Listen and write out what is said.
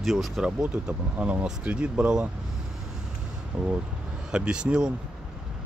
Девушка работает, там, она у нас кредит брала. Вот. Объяснил им.